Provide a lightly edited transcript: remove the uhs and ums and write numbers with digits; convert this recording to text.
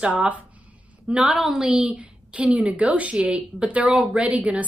Off, not only can you negotiate, but they're already gonna